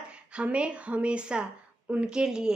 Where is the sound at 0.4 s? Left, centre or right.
Right.